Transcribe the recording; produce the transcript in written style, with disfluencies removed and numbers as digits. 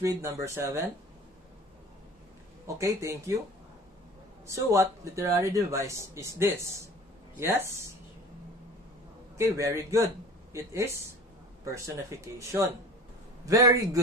Read number 7. Okay, thank you. So what literary device is this? Yes? Okay, very good. It is personification. Very good.